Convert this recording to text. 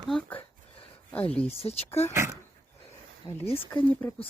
Так, Алисочка. Алиска не пропускает.